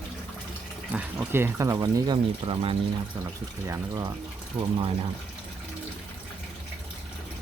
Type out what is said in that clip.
อ่ะโอเคสำหรับวันนี้ก็มีประมาณนี้นะครับสำหรับชุดขยานแล้วก็รวมน้อยนะครับ